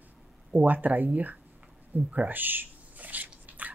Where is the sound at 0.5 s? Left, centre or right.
Right.